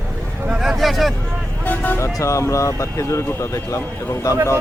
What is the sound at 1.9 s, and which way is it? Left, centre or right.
Speech, left.